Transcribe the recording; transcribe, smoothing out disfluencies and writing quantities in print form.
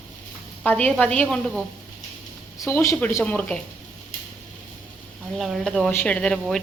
പതിയെ പതിയെ കൊണ്ടുപോ, സൂക്ഷിച്ച് പിടിച്ചോ മുറുക്കെ. അവൾ അവളുടെ ദോശ എടുത്തിട്ട് പോയി.